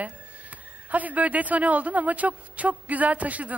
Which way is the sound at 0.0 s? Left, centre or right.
Right.